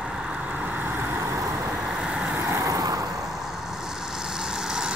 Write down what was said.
(no speech)